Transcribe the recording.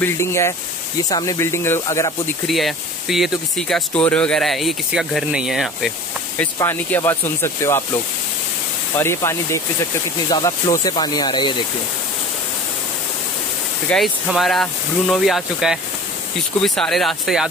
Building है, ये सामने बिल्डिंग अगर आपको दिख रही है तो ये तो किसी का स्टोर वगैरह है, ये किसी का घर नहीं है। यहाँ पे इस पानी की आवाज़ सुन सकते हो आप लोग, और ये पानी देख भी सकते हो कितनी ज़्यादा फ्लो से पानी आ रहा है, ये देखिए। तो गाइस हमारा ब्रूनो भी आ चुका है, इसको भी सारे रास्ते याद।